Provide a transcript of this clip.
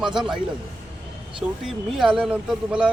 माझा नाईलाज आहे. शेवटी मी आल्यानंतर तुम्हाला.